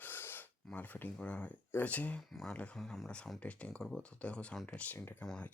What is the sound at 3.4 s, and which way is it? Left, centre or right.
Speech, centre.